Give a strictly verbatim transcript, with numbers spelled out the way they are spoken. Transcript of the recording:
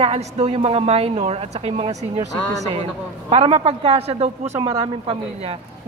Inaalis daw yung mga minor at saka yung mga senior citizen Ah, naku, naku. para mapagkasya daw po sa maraming pamilya.